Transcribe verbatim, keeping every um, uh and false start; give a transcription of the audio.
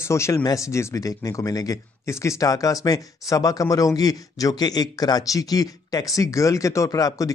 Social messages भी देखने को मिलेंगे। इसकी स्टार कास्ट में सबा कमर होंगी, जो कि एक कराची की टैक्सी गर्ल के तौर पर आपको।